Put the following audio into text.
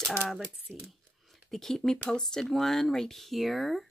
Let's see. The Keep Me Posted one right here.